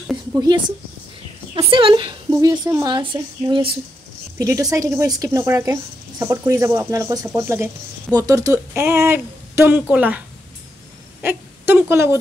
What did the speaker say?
বহি আছোঁ, আছে মানুহ বহি আছে, মা আছে, মই আছোঁ। ভিডিঅ'টো চাই থাকিব স্কিপ নকৰাকৈ, ছাপোৰ্ট কৰি যাব, আপোনালোকৰ ছাপোৰ্ট লাগে। বতৰটো একদম ক'লা, একদম ক'লা।